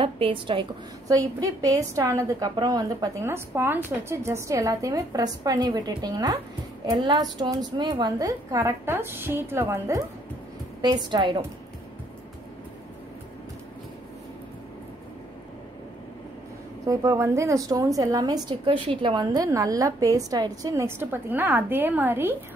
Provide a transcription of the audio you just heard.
Paste ஆகிக்கும். So இப்படி paste ஆனதுக்கப்புறம் வந்து பார்த்திங்கன்னா ஸ்பாஞ்ச் வச்சு ஜஸ்ட் எல்லாத்தையுமே ப்ரெஸ் பண்ணி விட்டுட்டிங்கன்னா எல்லா ஸ்டோன்ஸுமே வந்து கரெக்டாக ஷீட்டில் வந்து பேஸ்ட் ஆகிடும். ஸோ இப்போ வந்து இந்த ஸ்டோன்ஸ் எல்லாமே ஸ்டிக்கர் ஷீட்டில் வந்து நல்லா பேஸ்ட் ஆகிடுச்சு. நெக்ஸ்ட்டு பார்த்திங்கன்னா அதே மாதிரி